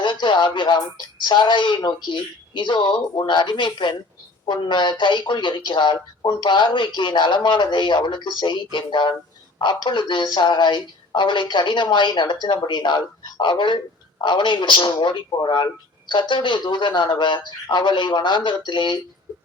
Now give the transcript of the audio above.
அதற்கு ஆபிராம் சாராயை நோக்கி, இதோ உன் அடிமை பெண் உன் கைக்குள் இருக்கிறாள், உன் பார்வைக்கு நலமானதை அவளுக்கு செய் என்றான். அப்பொழுது சாராய் அவளை கடினமாய் நடத்தினபடியினால் அவள் அவனை விட்டு ஓடி போனாள். கர்த்தருடைய தூதனானவர் அவளை வனாந்தரத்திலே.